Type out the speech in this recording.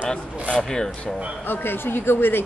Out here, so. Okay, so you go where they